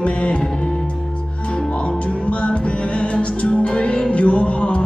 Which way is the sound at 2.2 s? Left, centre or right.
Left.